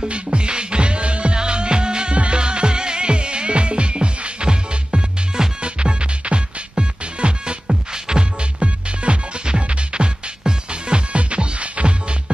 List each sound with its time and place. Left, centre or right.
0.1 s music: right
7.6 s music: right